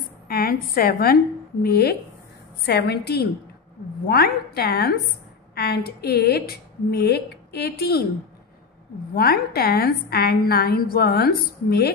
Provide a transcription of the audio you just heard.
And 7 make 17. 1 tens and 8 make 18. 1 tens and 9 ones make.